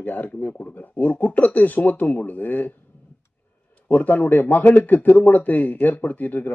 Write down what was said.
யாருக்குமே கொடுக்கல. ஒரு குற்றத்தை சுமத்தும் பொழுது ஒரு தன்னுடைய மகளுக்கு திருமணத்தை ஏற்படுத்திட்டு இருக்கிற.